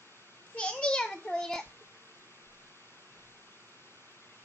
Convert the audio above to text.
See, India have a toilet.